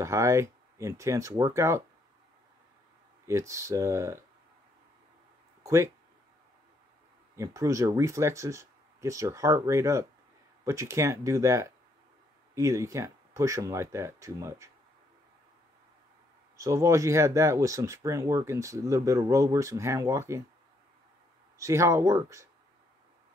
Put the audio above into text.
A high, intense workout. It's quick, improves their reflexes, gets their heart rate up, but you can't do that either. You can't push them like that too much. So as long as you had that with some sprint work and a little bit of road work, some hand walking, see how it works.